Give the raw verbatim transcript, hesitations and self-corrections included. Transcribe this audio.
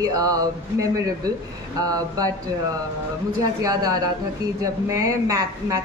Memorable, but मुझे आज याद आ रहा था कि जब मैं मैथ।